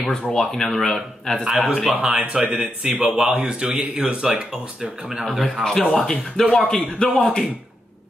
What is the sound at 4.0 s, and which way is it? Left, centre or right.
Speech, centre.